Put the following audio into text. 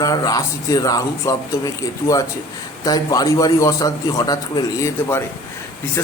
রাশিতে রাহু, সপ্তমে কেতু আছে, তাই পারিবারিক অশান্তি হঠাৎ করে লেগে যেতে পারে। বিশেষ।